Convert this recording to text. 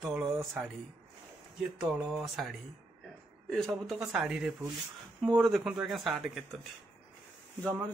ତଳ ଶାଢ଼ୀ, ଇଏ ତଳ ଶାଢ଼ୀ, ଏ ସବୁତକ ଶାଢ଼ୀରେ ଫୁଲ। ମୋର ଦେଖନ୍ତୁ ଆଜ୍ଞା, ସାର୍ଟ କେତୋଟି ଜମାରୁ।